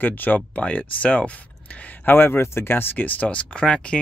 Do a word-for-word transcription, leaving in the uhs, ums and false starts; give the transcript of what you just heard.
Good job by itself. However, if the gasket starts cracking,